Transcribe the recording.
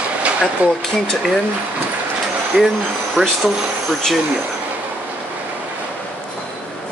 At the La Quinta Inn in Bristol, Virginia.